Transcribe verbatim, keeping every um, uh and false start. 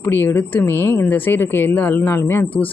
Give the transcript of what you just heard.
இப்படி எடுத்துமே இந்த சைடு இருக்க எள்ளு அள்ளினாலுமே அந்த தூசு.